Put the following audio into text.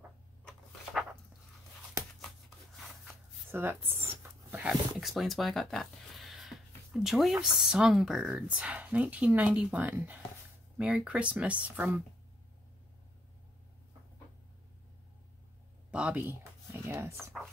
So that's perhaps explains why I got that. The Joy of Songbirds, 1991. Merry Christmas from Bobby, I guess.